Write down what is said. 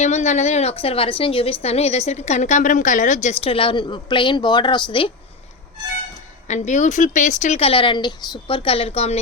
ఏముంది అన్నది నేను ఒకసారి వరుసని చూపిస్తాను. ఇది వచ్చరికి కనకాంబరం కలర్, జస్ట్ ఇలా ప్లెయిన్ బార్డర్ వస్తుంది. And beautiful pastel colour అండి, super colour combination.